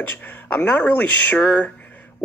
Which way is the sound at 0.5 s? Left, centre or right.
Centre.